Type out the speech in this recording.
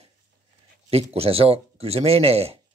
Pikkusen se on, kyllä se menee.